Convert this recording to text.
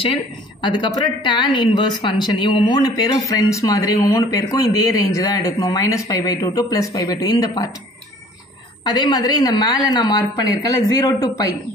அதுக்கப்புறம் tan inverse function. இவங்க மூணு பேரும் ஃப்ரெண்ட்ஸ் மாதிரி. இவங்க மூணு பேருக்கும் இதே ரேஞ்ச் தான் எடுக்கணும், minus pi by 2 to plus pi by 2 இந்த பார்ட். அதே மாதிரி இந்த மேலே நான் மார்க் பண்ணியிருக்கேன்ல 0 to pi.